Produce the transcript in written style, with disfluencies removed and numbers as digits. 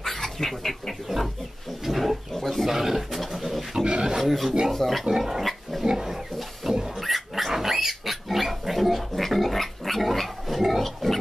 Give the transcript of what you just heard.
Тихо, тихо, тихо. Вот сам. Рыжий сам.